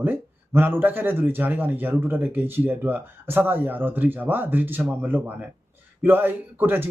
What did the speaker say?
လေမနာလိုတိုက်ခိုက်တဲ့သူတွေကြားထဲကနေရာထူးတိုးတက်တဲ့ကိန်းရှိတဲ့အတွက်အစစအရာရာတော့သတိထားပါ။သတိတစ်ချက်မှမလွတ်ပါနဲ့။ပြီးတော့အဲကိုတက်ကြီး။